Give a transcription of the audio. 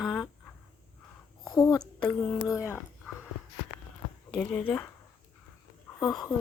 ฮะ โคตรตึงเลยอ่ะ เดี๋ยวเดี๋ยวเดี๋ยว โอ้โห